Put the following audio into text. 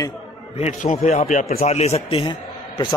भेंट सौंप है, आप यहाँ प्रसाद ले सकते हैं। प्रसाद।